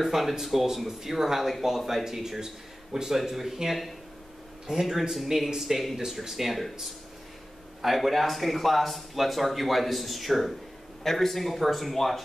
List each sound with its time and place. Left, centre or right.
0.0 s speech: centre
4.6 s speech: centre
7.8 s speech: centre